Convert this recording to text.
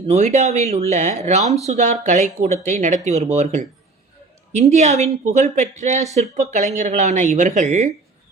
நொய்டாவில் உள்ள ராம்சுதார் கலைக்கூடத்தை நடத்தி வருபவர்கள். இந்தியாவின் புகழ்பெற்ற சிற்ப கலைஞர்களான இவர்கள்.